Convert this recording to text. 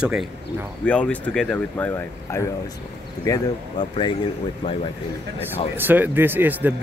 Okay. We always together with my wife. I always together praying with my wife in at house. So this is the